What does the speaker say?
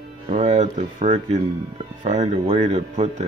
I have to frickin' find a way to put the